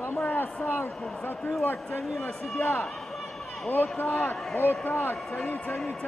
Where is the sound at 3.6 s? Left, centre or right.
Left.